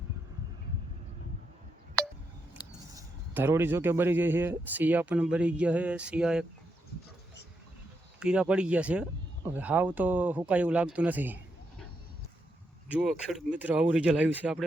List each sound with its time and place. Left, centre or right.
2.6 s a sound: centre
2.9 s speech: centre
8.2 s speech: centre
12.9 s speech: centre